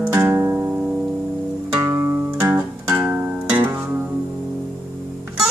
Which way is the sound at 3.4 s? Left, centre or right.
Centre.